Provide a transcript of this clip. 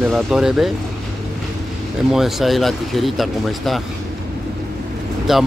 De la Torre B. Vemos ahí la tijerita como está. Está.